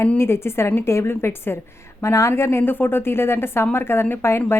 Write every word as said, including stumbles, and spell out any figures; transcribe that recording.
అన్నీ తెచ్చేసారు, అన్ని టేబుల్ మీద పెట్టేశారు. మా నాన్నగారిని ఎందుకు ఫోటో తీయలేదంటే సమ్మర్ కదండి, పైన.